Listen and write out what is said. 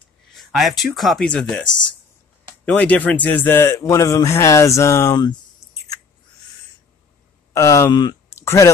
I have two copies of this. The only difference is that one of them has credit.